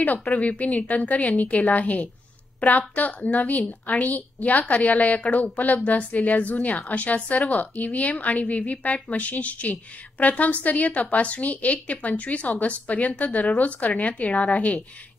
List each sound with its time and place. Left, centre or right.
0.0 s a woman's voice: left